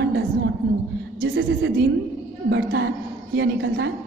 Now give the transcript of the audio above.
Does not move. जैसे जैसे दिन बढ़ता है या निकलता है।